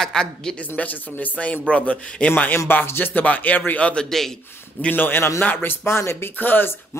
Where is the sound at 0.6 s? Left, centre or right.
Left.